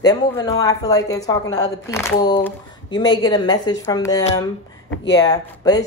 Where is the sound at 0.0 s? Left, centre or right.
Centre.